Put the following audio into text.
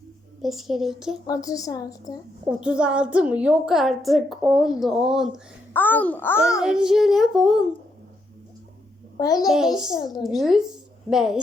5 kere 2. 36. 36 mı? Yok artık. 10'du 10. 10, 10. Ellerini şöyle yap, 10. Öyle 5 olur. 105.